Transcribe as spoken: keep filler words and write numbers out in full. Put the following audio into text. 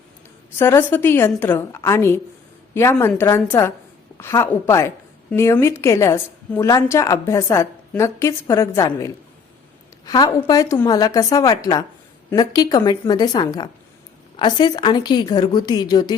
सरस्वती यंत्र आणि या मंत्रांचा हा उपाय नियमित केल्यास मुलांच्या अभ्यासात नक्कीच फरक जाणवेल. हा उपाय तुम्हाला कसा वाटला नक्की कमेंटमध्ये सांगा. असेच आणखी घरगुती ज्योतिष.